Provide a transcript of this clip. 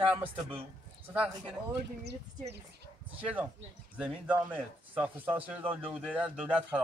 هم مست بو. چه فرقی کنه؟ آوردی میره چه؟ چه دام؟ زمین دامه، ساخت ساز شده دام، لودره دولت خراب.